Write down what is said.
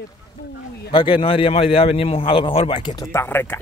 Va que no sería mala idea venir mojado mejor, va, es que esto está reca.